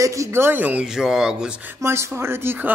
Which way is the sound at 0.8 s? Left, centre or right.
Centre.